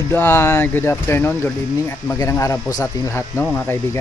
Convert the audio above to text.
Good afternoon, good evening at magandang araw po sa ating lahat, no, mga kaibigan.